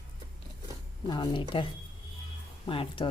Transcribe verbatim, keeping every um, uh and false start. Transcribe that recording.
ನಾವು ನೀಟ ಮಾಡಿ.